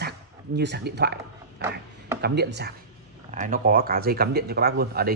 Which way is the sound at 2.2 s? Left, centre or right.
Right.